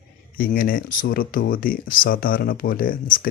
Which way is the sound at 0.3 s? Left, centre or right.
Left.